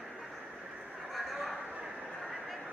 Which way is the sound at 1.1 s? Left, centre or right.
Centre.